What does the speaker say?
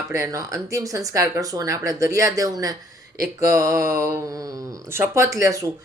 આપણે એનો અંતિમ સંસ્કાર કરશું અને આપણે દરિયાદેવને એક શપથ લેશું.